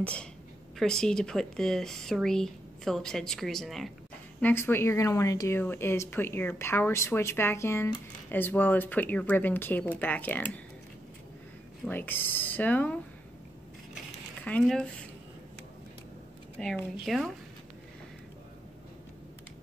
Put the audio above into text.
Proceed to put the three Phillips head screws in there. Next, what you're going to want to do is put your power switch back in, as well as put your ribbon cable back in. Like so. Kind of. There we go.